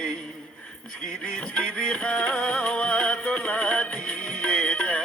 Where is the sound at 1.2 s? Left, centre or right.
Left.